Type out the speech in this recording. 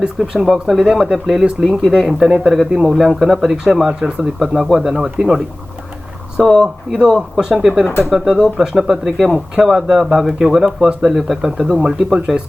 Description ಬಾಕ್ಸ್ನಲ್ಲಿದೆ ಮತ್ತು playlist link ಇದೆ. 8ನೇ ತರಗತಿ ಮೌಲ್ಯಾಂಕನ ಪರೀಕ್ಷೆ ಮಾರ್ಚ್ 2024, ಅದನ್ನು ಒತ್ತಿ ನೋಡಿ. ಸೊ ಇದು ಕ್ವಶನ್ ಪೇಪರ್ ಇರ್ತಕ್ಕಂಥದ್ದು. ಪ್ರಶ್ನೆ ಪತ್ರಿಕೆ ಮುಖ್ಯವಾದ ಭಾಗಕ್ಕೆ ಹೋಗೋಣ. ಫಸ್ಟಲ್ಲಿರ್ತಕ್ಕಂಥದ್ದು ಮಲ್ಟಿಪಲ್ ಚಾಯ್ಸ್.